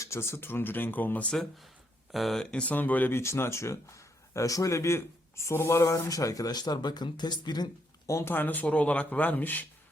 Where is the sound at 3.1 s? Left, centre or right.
Left.